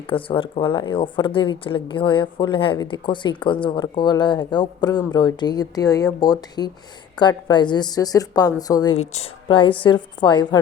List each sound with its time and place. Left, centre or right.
0.1 s a woman's voice: left